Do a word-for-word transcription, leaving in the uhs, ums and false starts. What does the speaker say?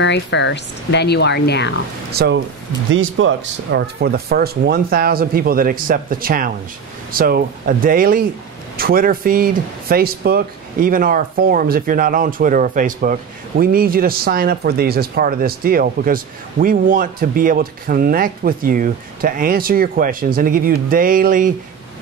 first than you are now. So these books are for the first one thousand people that accept the challenge. So a daily Twitter feed, Facebook, even our forums if you're not on Twitter or Facebook, we need you to sign up for these as part of this deal because we want to be able to connect with you, to answer your questions, and to give you daily